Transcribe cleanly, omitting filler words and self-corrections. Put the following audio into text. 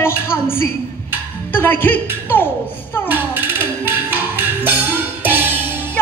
闲时，转来去倒三顿。